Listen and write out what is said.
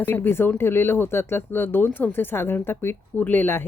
पीठ भिजवून ठेवलेलं होतं, त्यातलं 2 चमचे साधारणतः पीठ उरलेलं आहे.